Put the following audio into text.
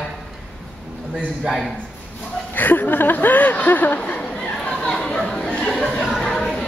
Amazing dragons.